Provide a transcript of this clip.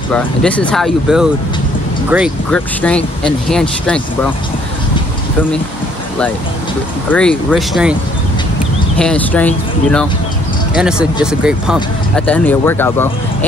Bro. This is how you build great grip strength and hand strength, bro. Feel me? Like, great wrist strength, hand strength, you know? And it's just a great pump at the end of your workout, bro.